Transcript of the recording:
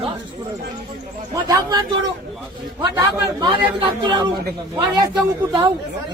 మా డాక్యుమెంట్ చూడు, మా డాక్యుమెంట్ మాదేమి కట్టున్నావు, వాడు వేస్తే ఊరుకుంటావు.